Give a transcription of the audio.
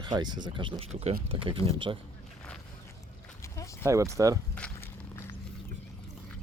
Hajsy za każdą sztukę, tak jak w Niemczech. Hej, Webster.